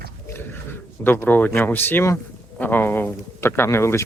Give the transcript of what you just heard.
Доброго дня усім. Така невеличка.